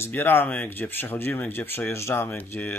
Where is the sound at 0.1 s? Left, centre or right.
Left.